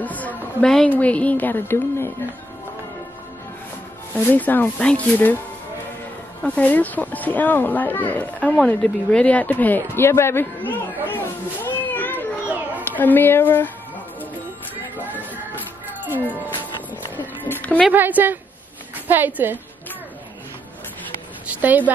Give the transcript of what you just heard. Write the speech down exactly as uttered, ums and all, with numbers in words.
Bang with, you ain't gotta do nothing. At least I don't think you do. Okay, this one, see, I don't like that. I wanted to be ready at the pack. Yeah, baby. Amira. Come here, Peyton. Peyton. Stay back.